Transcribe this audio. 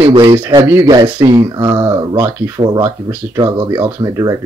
Anyways, have you guys seen Rocky 4, Rocky vs. Drago, the Ultimate Director's